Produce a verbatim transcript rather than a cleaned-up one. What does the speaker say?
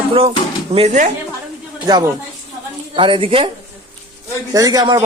মেজে যাব। আর এদিকে এদিকে আমার।